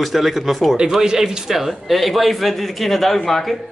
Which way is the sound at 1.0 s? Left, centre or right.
Centre.